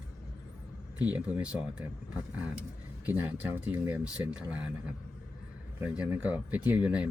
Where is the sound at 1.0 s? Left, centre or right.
Centre.